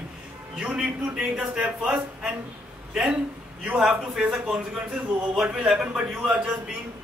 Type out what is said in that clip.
You need to take the step first and then you have to face the consequences, what will happen, but you are just being